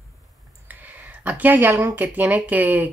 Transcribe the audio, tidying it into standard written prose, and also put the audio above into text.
Aquí hay alguien que tiene que